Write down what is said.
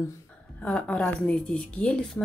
Разные здесь гели.